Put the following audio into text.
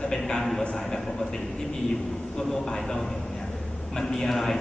จะเป็นการอยู่อาศัยแบบปกติที่มีอยู่ทั่วๆไปที่เราเห็นเนี่ยมันมีอะไร